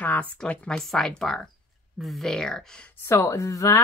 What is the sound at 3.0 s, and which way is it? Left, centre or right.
Speech, left.